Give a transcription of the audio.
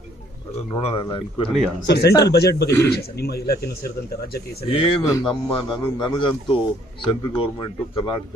ಅದು ನೋಡೋಣ, ಎಲ್ಲ enquiry. Sir, central budget ಬಗ್ಗೆ ನಿರೀಕ್ಷೆ ಸರ್, ನಿಮ್ಮ ಇಲಾಖೆನೂ ಸೇರಿದಂತೆ ರಾಜ್ಯಕ್ಕೆ ಈ ಸಲ? ಏನು ನನಗಂತೂ ಸೆಂಟ್ರಲ್ ಗೌರ್ಮೆಂಟು ಕರ್ನಾಟಕ.